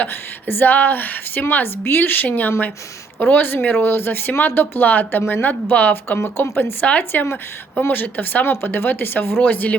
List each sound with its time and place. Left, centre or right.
0.4 s a woman's voice: left
6.1 s speech: left
6.8 s speech: left
7.8 s speech: left
9.4 s a woman's voice: left